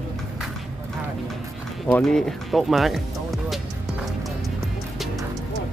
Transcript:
อ๋อนี่โต๊ะไม้ โต๊ะด้วย